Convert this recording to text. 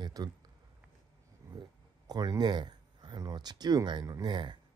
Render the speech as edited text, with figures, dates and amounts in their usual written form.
これね、地球外のね、